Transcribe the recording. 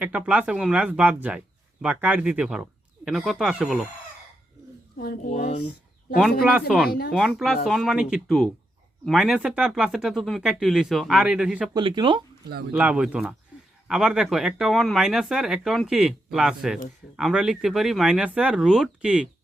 একটা প্লাস এবং মাইনাস বাদ যায় বা কাট দিতে পারো। এখানে কত আসে বলো? One plus one. One plus one মানে কি? টু। মাইনাসেরটা আর প্লাসেরটা তো তুমি কাটিয়ে লইছো, আর এটার হিসাব করলে কোনো লাভ হইতো না। আবার দেখো, একটা ওয়ান মাইনাসের, একটা ওয়ান কি? প্লাসের। আমরা লিখতে পারি মাইনাসের রুট কি?